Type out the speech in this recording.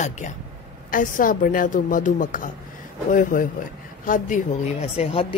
लग गया। ऐसा बना तो मधुमक्खा, ओए होए होए, हद ही हो गई वैसे, हद।